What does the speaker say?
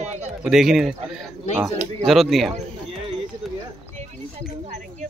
वो देख ही नहीं रहे। हाँ, जरूरत नहीं है।